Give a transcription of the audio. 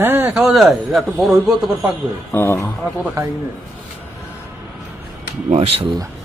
হ্যাঁ, খাওয়া যায়, একটু বড় হইব তারপর পাকবে। আমরা কত খাই না। মাশাল্লাহ।